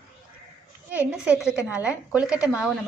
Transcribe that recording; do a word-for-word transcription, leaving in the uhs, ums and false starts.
எண்ணெய் சேர்த்துருக்கனால கொழுக்கட்டை மாவு நம்ம.